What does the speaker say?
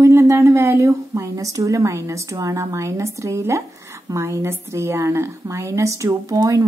എന്താണ് വാല്യൂ? -2-ല് -2 ആണ്, -3-ല് -3 ആണ്, -2.